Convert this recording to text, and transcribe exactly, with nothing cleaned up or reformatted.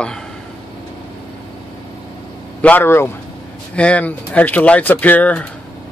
A lot of room. And extra lights up here.